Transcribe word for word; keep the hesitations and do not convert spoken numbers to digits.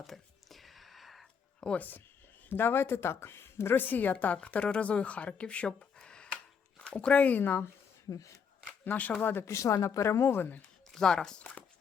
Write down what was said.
Ось. Давайте так. Росія так тероризує Харків, щоб Україна, наша влада пішла на перемовини зараз.